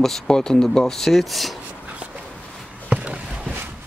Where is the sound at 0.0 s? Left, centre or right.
Centre.